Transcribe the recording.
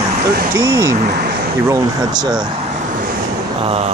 13. Die rollen hat.